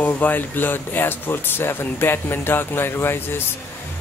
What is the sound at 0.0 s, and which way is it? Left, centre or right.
A man's voice, left.